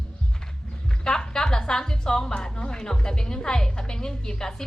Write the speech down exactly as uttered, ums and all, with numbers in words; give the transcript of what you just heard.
กับกับละสามสิบสอง บาทเนาะพี่น้องแต่เป็นเงินไทยถ้าเป็นเงินกีบก็